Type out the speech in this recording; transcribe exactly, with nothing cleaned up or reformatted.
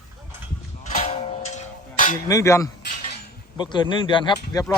อีกหนึ่งเดือน บ่เกินหนึ่งเดือนครับเรียบร้อย